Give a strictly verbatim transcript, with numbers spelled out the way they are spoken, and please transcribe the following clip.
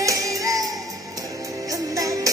Come back.